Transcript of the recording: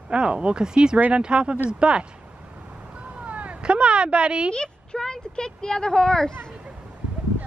Oh, well, because he's right on top of his butt. Come on, buddy. He's trying to kick the other horse.